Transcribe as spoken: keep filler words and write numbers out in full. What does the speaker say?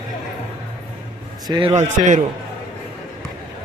cero al cero.